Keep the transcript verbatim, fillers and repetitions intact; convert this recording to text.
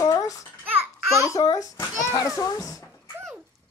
Spinosaurus? Apatosaurus? Apatosaurus?